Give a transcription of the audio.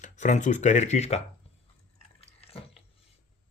Французька гірчичка.